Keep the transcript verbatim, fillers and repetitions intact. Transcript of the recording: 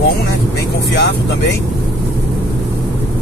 Bom, né? Bem confiável também.